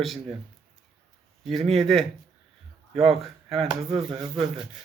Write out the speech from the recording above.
Şimdi. 27. Yok. Hemen hızlı hızlı hızlı hızlı.